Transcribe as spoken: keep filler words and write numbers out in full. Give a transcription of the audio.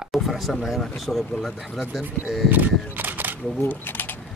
Faraxsannahay inaan kasoo qayb galno hadda xafladan lagu.